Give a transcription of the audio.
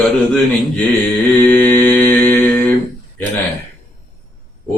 கருது நெஞ்சே என.